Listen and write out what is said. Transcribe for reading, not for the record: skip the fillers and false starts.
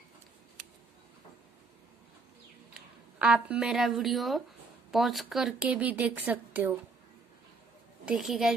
आप मेरा video pause करके भी देख सकते हो। देखिए गाइस।